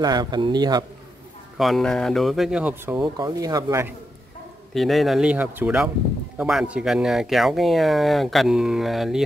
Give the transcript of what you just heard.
Là phần ly hợp. Còn đối với cái hộp số có ly hợp này thì đây là ly hợp chủ động. Các bạn chỉ cần kéo cái cần ly.